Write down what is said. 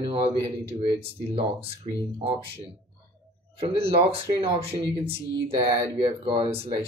I'll be heading towards the lock screen option. From the lock screen option, you can see that we have got a selection.